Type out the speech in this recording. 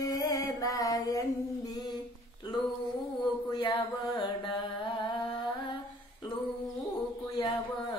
Лэйэнди лукуябэда, лукуябэда.